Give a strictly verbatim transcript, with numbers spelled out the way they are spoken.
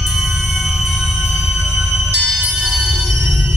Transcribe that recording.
(no speech)